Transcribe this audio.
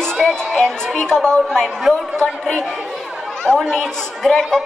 Stage and speak about my beloved country on its great.